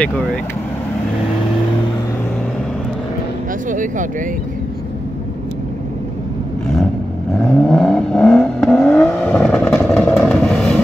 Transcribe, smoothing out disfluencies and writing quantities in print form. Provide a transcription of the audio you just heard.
Pickle Rick. That's what we call Drake.